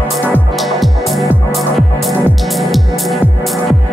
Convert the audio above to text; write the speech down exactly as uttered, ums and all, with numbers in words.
(no speech)